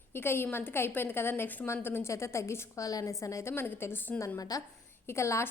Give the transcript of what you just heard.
ఇక ఈ మంత్కి అయిపోయింది కదా, నెక్స్ట్ మంత్ నుంచి అయితే తగ్గించుకోవాలనేసి అని అయితే మనకి తెలుస్తుంది అనమాట. ఇక లాస్ట్.